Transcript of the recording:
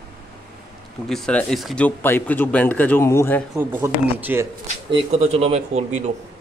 क्योंकि इस तरह इसकी जो पाइप के जो बेंड का जो मुंह है वो बहुत नीचे है। एक को तो चलो मैं खोल भी लूँ।